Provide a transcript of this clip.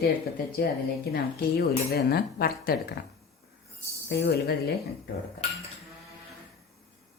എടുപ്പത്ത് അതിലേക്ക് നമുക്ക് ഈ ഉലുവ ഒന്ന് വറുത്തെടുക്കണം. അപ്പോൾ ഈ ഉലുവ ഇതിൽ ഇട്ട് കൊടുക്കാം.